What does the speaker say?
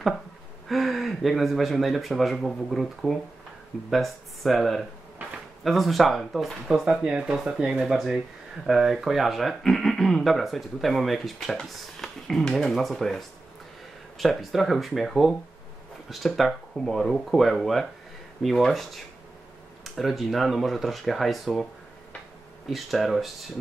Jak nazywa się najlepsze warzywo w ogródku? Bestseller. No to słyszałem, to ostatnie jak najbardziej kojarzę. Dobra, słuchajcie, tutaj mamy jakiś przepis. Nie wiem, na co to jest. Przepis, trochę uśmiechu, szczypta humoru, kueue, miłość, rodzina, no może troszkę hajsu i szczerość.